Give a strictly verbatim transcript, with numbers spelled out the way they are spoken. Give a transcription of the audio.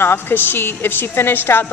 Off, because she, if she finished out the